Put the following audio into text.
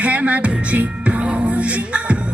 Had my Gucci on.